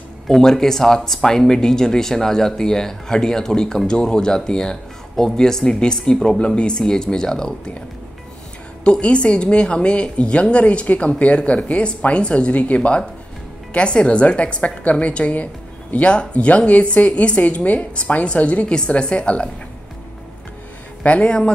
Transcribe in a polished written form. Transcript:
उम्र के साथ स्पाइन में डीजनरेशन आ जाती है, हड्डियां थोड़ी कमज़ोर हो जाती हैं, ऑब्वियसली डिस्क की प्रॉब्लम भी इसी एज में ज़्यादा होती है। तो इस एज में हमें यंगर एज के कंपेयर करके स्पाइन सर्जरी के बाद कैसे रिजल्ट एक्सपेक्ट करने चाहिए या यंग एज से इस एज में स्पाइन सर्जरी किस तरह से अलग है। पहले हम